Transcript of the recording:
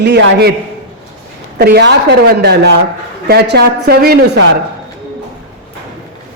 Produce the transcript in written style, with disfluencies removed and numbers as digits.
आहेत. तर या करवंदाला त्याच्या चवीनुसार.